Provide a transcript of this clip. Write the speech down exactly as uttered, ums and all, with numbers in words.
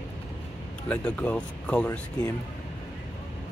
Like the Gulf color scheme.